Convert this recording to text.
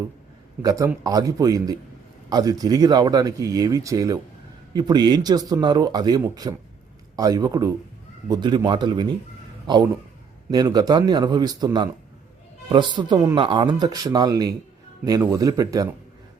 గతం ఆగిపోయింది. అది తిరిగి రావడానికి ఏవీ చేయలేవు. ఇప్పుడు ఏం చేస్తున్నారో అదే ముఖ్యం. ఆ యువకుడు బుద్ధుడి మాటలు విని, అవును, నేను గతాన్ని అనుభవిస్తున్నాను. ప్రస్తుతం ఉన్న ఆనంద క్షణాల్ని నేను వదిలిపెట్టాను.